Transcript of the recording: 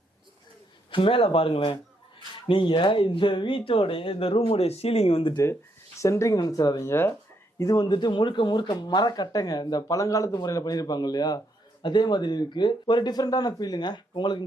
மேலே பாருங்களேன். நீங்கள் இந்த வீட்டோடைய இந்த ரூமுடைய சீலிங் வந்துட்டு சென்ட்ரிங் நினச்சிடாதீங்க. இது வந்துட்டு முழுக்க முழுக்க மரக்கட்டைங்க. இந்த பழங்காலத்து முறையில் பண்ணியிருப்பாங்க இல்லையா, அதே மாதிரி இருக்கு. ஒரு டிஃப்ரெண்டான ஃபீலுங்க உங்களுக்கு.